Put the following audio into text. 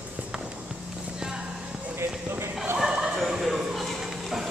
Okay.